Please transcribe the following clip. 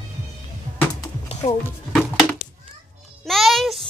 Oh. Mees!